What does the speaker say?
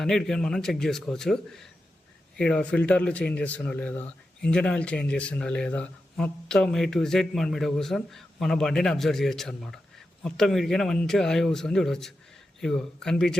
అని ఇక్కడికి మనం చెక్ చేసుకోవచ్చు. ఇక్కడ ఫిల్టర్లు చేంజ్ చేస్తున్నా లేదా, engine oil change చేస్తున్నా లేదా, మొత్తం A to Z మనం ఇక్కడ కూర్చొని మన బండిని అబ్జర్వ్ చేయొచ్చు అనమాట. మొత్తం వీడికైనా మంచిగా హాయిగా కూర్చొని చూడవచ్చు. ఇగో కనిపించే.